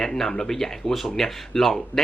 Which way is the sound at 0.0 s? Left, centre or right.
Centre.